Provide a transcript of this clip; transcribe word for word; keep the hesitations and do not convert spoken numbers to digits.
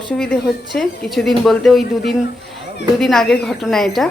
অসুবিধে হচ্ছে। কিছুদিন বলতে ওই দুদিন দুদিন আগের ঘটনা এটা।